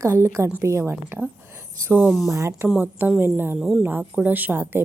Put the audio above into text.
కళ్ళు కనిపించవంట. So matter మొత్తం విన్నాను, నాకు కూడా షాక్.